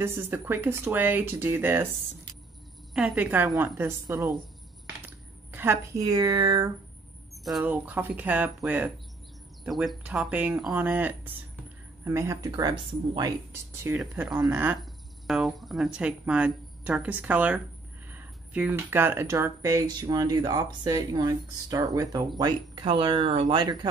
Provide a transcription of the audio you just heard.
This is the quickest way to do this. And I think I want this little cup here, the little coffee cup with the whipped topping on it. I may have to grab some white too to put on that. So I'm going to take my darkest color. If you've got a dark base, you want to do the opposite. You want to start with a white color or a lighter color.